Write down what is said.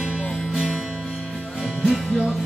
And if you're